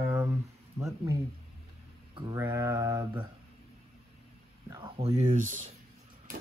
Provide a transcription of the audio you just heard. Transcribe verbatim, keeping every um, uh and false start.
Um, let me grab, no, we'll use